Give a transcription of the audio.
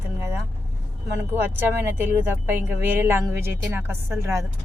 కదా. మనకు అచ్చమైన తెలుగు తప్ప ఇంకా వేరే లాంగ్వేజ్ అయితే నాకు అస్సలు రాదు.